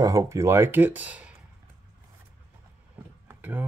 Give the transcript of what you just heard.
I hope you like it. Go.